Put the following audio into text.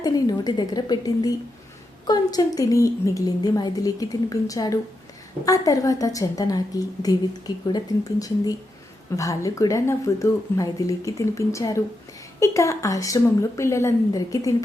అతని నోటి దగ్గర పెట్టింది. కొంచెం తిని మిగిలింది మైథిలికి తినిపించాడు. ఆ తర్వాత చందనాకి, దివిత్కి కూడా తినిపించింది. వాళ్ళు కూడా నవ్వుతూ మైథిలికి తినిపించారు. ఇక ఆశ్రమంలో పిల్లలందరికీ.